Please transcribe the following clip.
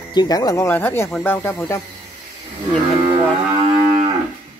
Chân cẳng là ngon lành hết nha, mình bao 100%. Nhìn hình con bò đó.